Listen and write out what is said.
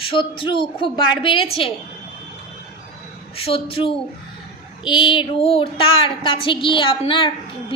শত্রু খুব বেড়েছে, শত্রু এর ওর তার কাছে গিয়ে আপনার।